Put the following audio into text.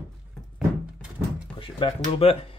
Push it back a little bit.